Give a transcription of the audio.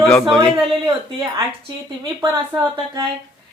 सवय झालेली होती 8ची. ती मी पण असा होता काय.